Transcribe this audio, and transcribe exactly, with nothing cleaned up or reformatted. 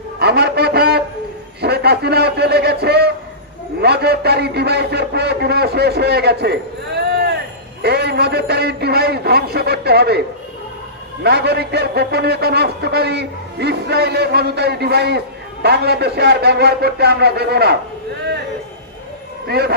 আমার কথা, শেখ হাসিনাও চলে গেছে, নজরদারি ডিভাইসের প্রয়োজনও শেষ হয়ে গেছে। এই নজরদারি ডিভাইস ধ্বংস করতে হবে। নাগরিকদের গোপনীয়তা নষ্টকারী ইসরায়েলের নজরদারি ডিভাইস বাংলাদেশে আর ব্যবহার করতে আমরা দেব না। প্রিয়।